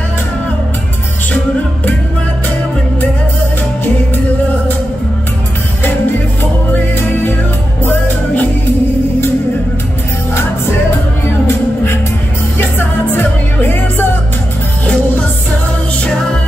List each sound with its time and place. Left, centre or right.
6.7 s music: left
11.4 s music: left